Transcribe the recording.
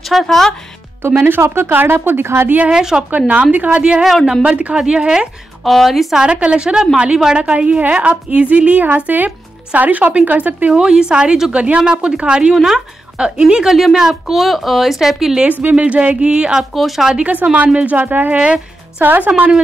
अच्छा था। तो मैंने शॉप का कार्ड आपको दिखा दिया है, शॉप का नाम दिखा दिया है और नंबर दिखा दिया है। और ये सारा कलेक्शन अब मालीवाड़ा का ही है। आप इजीली यहाँ से सारी शॉपिंग कर सकते हो। ये सारी जो गलियाँ मैं आपको दिखा रही हूँ ना, इन्हीं गलियों में आपको इस टाइप की लेस भी मिल जाएगी, आपको शादी का सामान मिल जाता है, सारा सामान।